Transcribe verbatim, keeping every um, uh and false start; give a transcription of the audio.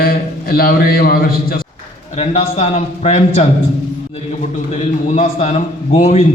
എല്ലാവരെയും ആകർഷിച്ച രണ്ടാം സ്ഥാനം പ്രേംചന്ദ് പൊട്ടുകുത്തലിൽ മൂന്നാം സ്ഥാനം ഗോവിന്ദ്.